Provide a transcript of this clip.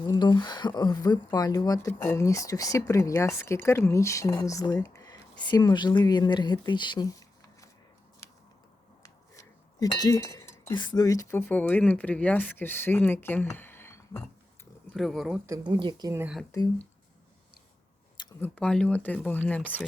Буду випалювати повністю всі прив'язки, кармічні вузли, всі можливі енергетичні, які існують пуповини, прив'язки, шинники, привороти, будь-який негатив випалювати вогнем.